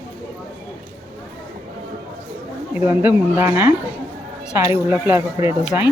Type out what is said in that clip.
இது வந்து முந்தான சாரி உள்ள ஃபுல்லாக இருக்கக்கூடிய டிசைன்.